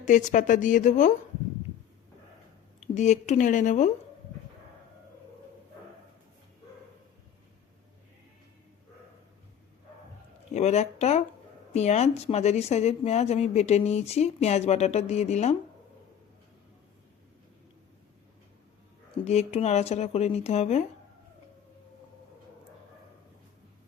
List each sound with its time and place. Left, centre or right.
0.0 s a woman's voice: left
2.8 s speech: left
10.5 s speech: left
19.2 s speech: left